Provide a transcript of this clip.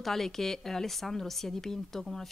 Tale che Alessandro sia dipinto come una